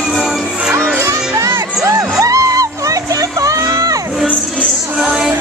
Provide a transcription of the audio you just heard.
4, 2, 4!